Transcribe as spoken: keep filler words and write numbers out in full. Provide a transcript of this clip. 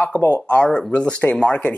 Talk about our real estate market.